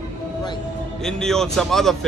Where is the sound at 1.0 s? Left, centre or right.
Centre.